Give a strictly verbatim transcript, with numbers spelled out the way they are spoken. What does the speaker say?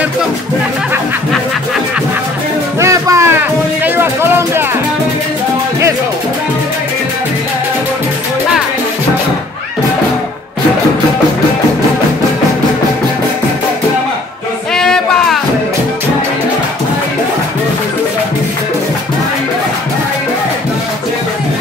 ¡Epa! ¡Que viva Colombia! ¡Eso! ¡Ah! ¡Epa!